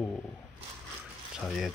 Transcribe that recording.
자, 얘.